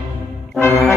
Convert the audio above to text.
(no speech)